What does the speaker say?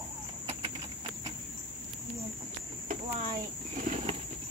And then like.